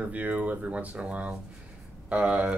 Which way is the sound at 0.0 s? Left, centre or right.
Right.